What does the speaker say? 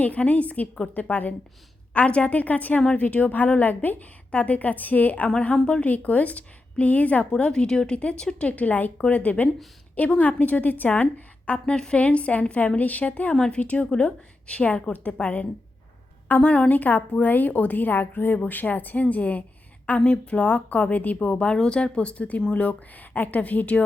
এখানে স্কিপ করতে পারেন। আর যাদের কাছে আমার ভিডিও ভালো লাগবে তাদের কাছে আমার humble request, please আপুরা ভিডিওটিতে ছোট্ট একটি লাইক করে দেবেন এবং আপনি যদি চান আপনার ফ্রেন্ডস অ্যান্ড ফ্যামিলির সাথে আমার ভিডিওগুলো শেয়ার করতে পারেন। আমার অনেক আপুরাই অধীর আগ্রহে বসে আছেন যে আমি ব্লগ কবে দিব বা রোজার প্রস্তুতিমূলক একটা ভিডিও।